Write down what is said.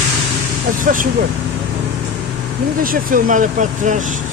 Olha, faz favor. Não me deixa filmar a parte de trás.